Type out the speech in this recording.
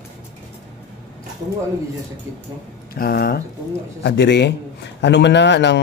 Sa tunga lagi siya sakit, no? Ah, Sa tunga siya. Adire. Ano man na nang.